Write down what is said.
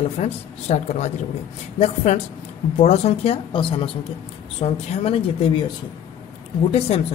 Hello friends, start କରମା ଆଜିର video. ଦେଖ ଫ୍ରେଣ୍ଡସ୍, ବଡ଼ ସଂଖ୍ୟା ଆଉ ସାନ ସଂଖ୍ୟା, ସଂଖ୍ୟା ମାନେ ଯେତେ ବି ଅଛି, ଗୁଟେ ସେମ୍।